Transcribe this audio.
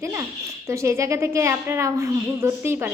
তাই না? তো সেই জায়গা থেকে আপনারা আমার ভুল ধরতেই পারেন।